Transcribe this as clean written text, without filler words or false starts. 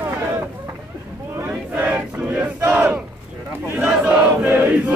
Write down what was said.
W moim sercu jest stal! I za dobre i złe.